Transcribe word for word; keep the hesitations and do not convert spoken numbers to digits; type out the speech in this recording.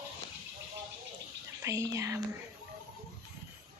จะพยายาม